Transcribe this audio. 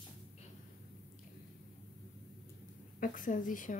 Achse sicher.